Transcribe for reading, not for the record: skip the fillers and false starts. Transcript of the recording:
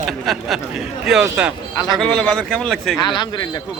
কি অবস্থা সকালবেলা বাজার কেমন লাগছে এখানে? আলহামদুলিল্লাহ খুব।